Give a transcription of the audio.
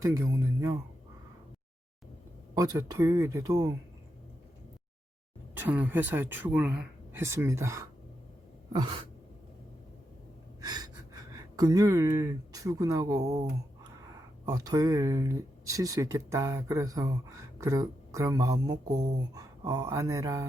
같은 경우는요, 어제 토요일에도 저는 회사에 출근을 했습니다. 금요일 출근하고 토요일 쉴 수 있겠다. 그래서 그런 마음 먹고 아내랑.